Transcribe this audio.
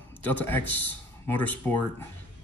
Delta X Motorsport.